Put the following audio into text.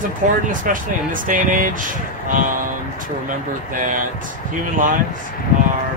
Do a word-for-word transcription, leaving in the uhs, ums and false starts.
It's important, especially in this day and age, um, to remember that human lives are